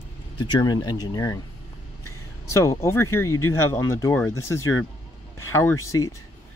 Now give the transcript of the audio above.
The German engineering. So over here you do have on the door, this is your power seat.